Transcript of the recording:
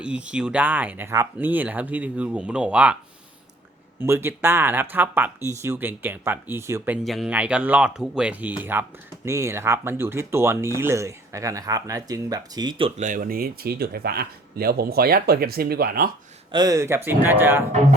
EQ ได้นะครับ นี่แหละครับที่คือผมบอกว่า มือกีตาร์นะครับ ถ้าปรับ EQ เก่งๆ ปรับ EQ เป็นยังไงก็รอดทุกเวทีครับ นี่แหละครับ มันอยู่ที่ตัวนี้เลยแล้วกันนะครับนะจึงแบบชี้จุดเลยวันนี้ชี้จุดให้ฟังอ่ะเดี๋ยวผมขออนุญาตเปิด cab sim ดีกว่าเนาะเออ cab sim น่าจะ